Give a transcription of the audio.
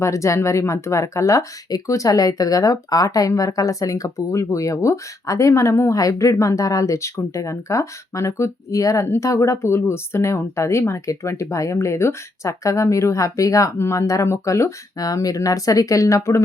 జనవరి month వరకల్లా ఎక్కువ చలి అయితది కదా! ఆ టైం వరకల్లా అసలు ఇంకా పువ్వులు పూయవు. అదే మనము హైబ్రిడ్ మందారాలు తెచ్చుకుంటే గనక మనకు ఇయర్ అంతా కూడా పూలు పూస్తూనే ఉంటది. మనకు ఎటువంటి భయం లేదు. చక్కగా మీరు హ్యాపీగా మందార మొక్కలు మీరు నర్సరీకెళ్ళినప్పుడు.